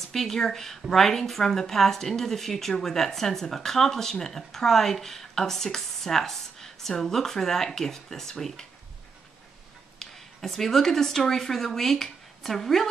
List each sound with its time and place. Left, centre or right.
0.1 s a woman's voice: centre
9.9 s speech: centre